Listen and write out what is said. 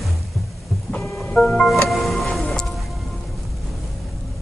(no speech)